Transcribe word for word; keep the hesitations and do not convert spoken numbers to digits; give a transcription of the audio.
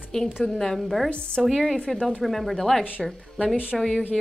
Into numbers. So here, if you don't remember the lecture, let me show you here.